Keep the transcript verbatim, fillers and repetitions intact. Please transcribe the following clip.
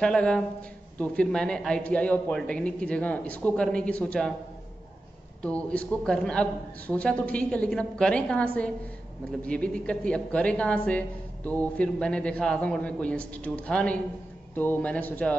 लगा। तो फिर मैंने I T I और पॉलिटेक्निक की जगह इसको करने की सोचा। तो इसको करना अब सोचा तो ठीक है, लेकिन अब करें कहाँ से, मतलब ये भी दिक्कत थी, अब करें कहाँ से। तो फिर मैंने देखा आज़मगढ़ में कोई इंस्टीट्यूट था नहीं, तो मैंने सोचा।